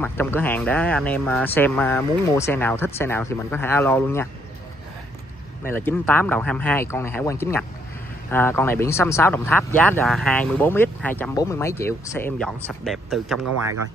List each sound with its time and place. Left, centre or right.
0.0 s speech: centre
5.6 s speech: centre